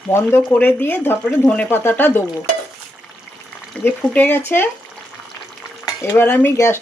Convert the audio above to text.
বন্ধ করে দিয়ে তারপরে ধনে পাতাটা দেবো। যে ফুটে গেছে, এবার আমি গ্যাস।